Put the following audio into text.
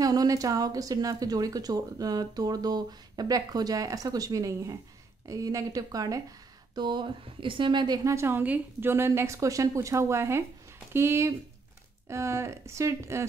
उन्होंने चाहा हो कि सिडनाज की जोड़ी को तोड़ दो या ब्रेक हो जाए, ऐसा कुछ भी नहीं है। ये नेगेटिव कार्ड है। तो इसमें मैं देखना चाहूँगी जो उन्होंने नेक्स्ट क्वेश्चन पूछा हुआ है कि सिड।